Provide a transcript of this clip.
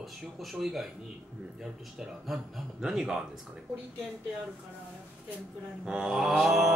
塩コショウ以外にやるとしたら何があるんですかね。鶏天ってあるから天ぷらにも。あ。